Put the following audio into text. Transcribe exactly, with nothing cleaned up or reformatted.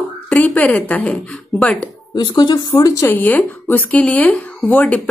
Tree पे रहता है, बट उसको जो फूड चाहिए उसके लिए वो डिपेंड।